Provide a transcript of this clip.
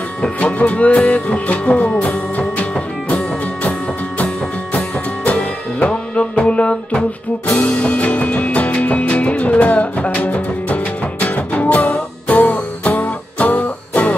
El fondo de tus ojos, donde ondulan tus pupilas. Oh, oh, oh, oh, oh.